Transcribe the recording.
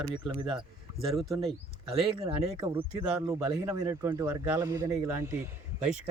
కార్మికుల మీద జరుగుతున్నాయి. అనేక అనేక వృత్తిదారులు, బలహీనమైనటువంటి వర్గాల మీదనే ఇలాంటి బహిష్కరణ.